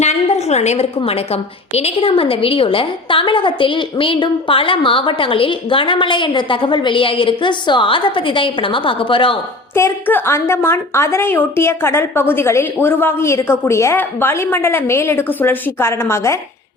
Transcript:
நண்பர்கள் அனைவருக்கும் வணக்கம். இன்னைக்கு நம்ம அந்த வீடியோல தமிழகத்தில் மீண்டும் பல மாவட்டங்களில் கனமழை என்ற தகவல் வெளியாகியிருக்கு. ஸோ அதை பத்தி தான் இப்ப நம்ம பார்க்க போறோம். தெற்கு அந்தமான் அதனையொட்டிய கடல் பகுதிகளில் உருவாகி இருக்கக்கூடிய வளிமண்டல மேலடுக்கு சுழற்சி காரணமாக